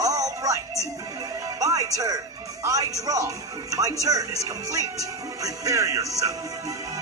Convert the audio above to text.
All right. My turn. I draw. My turn is complete. Prepare yourself.